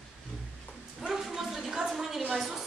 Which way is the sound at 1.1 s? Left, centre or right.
Centre.